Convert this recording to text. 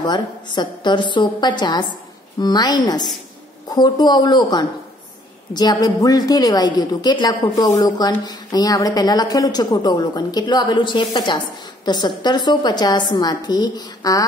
1750 minus ખોટું અવલોકન, જે આપણે ભૂલથી લેવાઈ ગયું હતું. કેટલા ખોટું અવલોકન? અહીંયા આપણે પહેલા લખેલું છે ખોટું અવલોકન કેટલું આપેલું છે? 50. તો 1750માંથી આ